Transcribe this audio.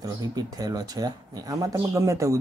Repeat થયેલો છે. આમાં તમે ગમે તે.